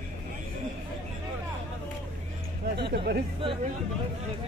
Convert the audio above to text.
Así te parece.